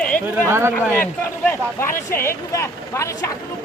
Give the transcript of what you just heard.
1 रुपये, 51 रुपये, 1201 रुपये, 1211 रुपये.